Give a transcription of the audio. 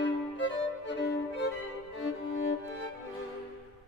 (no speech)